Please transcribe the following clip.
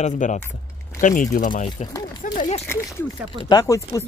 Разбираться. Комедию ломаете. Ну, саме, я ж спущуся потім. Так хоть спусти.